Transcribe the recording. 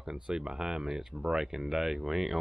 Can see behind me, it's breaking day. We ain't